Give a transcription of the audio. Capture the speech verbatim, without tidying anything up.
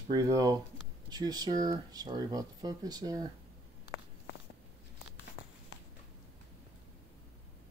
Breville juicer. Sorry about the focus there.